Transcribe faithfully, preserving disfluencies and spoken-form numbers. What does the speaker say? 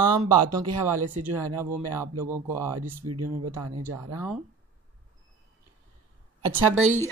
तमाम बातों के हवाले से जो है ना वो मैं आप लोगों को आज इस वीडियो में बताने जा रहा हूँ। अच्छा भाई।